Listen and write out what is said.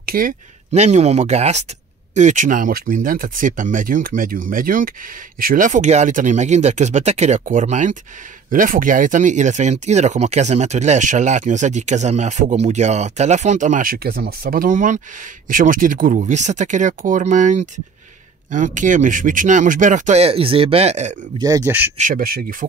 Oké, nem nyomom a gázt, ő csinál most mindent, tehát szépen megyünk, megyünk, megyünk, és ő le fogja állítani megint, de közben tekeri a kormányt, ő le fogja állítani, illetve én ide rakom a kezemet, hogy lehessen látni, az egyik kezemmel fogom ugye a telefont, a másik kezem a szabadon van, és ő most itt gurul, visszatekeri a kormányt, oké, és mit csinál? Most berakta izébe, ugye egyes sebességi.